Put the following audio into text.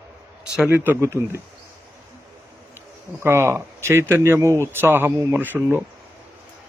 చలి తగ్గుతుంది. ఒక చైతన్యము, ఉత్సాహము మనుషుల్లో.